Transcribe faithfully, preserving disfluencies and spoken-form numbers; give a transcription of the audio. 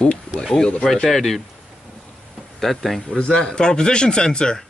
Ooh, oh, right there, dude. That thing. What is that? Throttle position sensor.